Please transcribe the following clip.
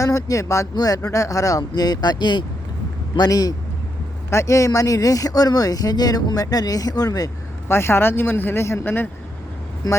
হচ্ছে ভাগ্য এতটা খারাপ যে তাকে মানে রেখে করবে, সে যে এরকম একটা রেখে করবে বা সারা জীবন ছেলে সন্তানের।